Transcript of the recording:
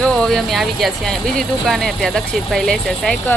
જો હવે અમે આવી ગયા છીએ અહીંયા બીજી દુકાને, ત્યાં દક્ષિતભાઈ લેશે સાયકલ.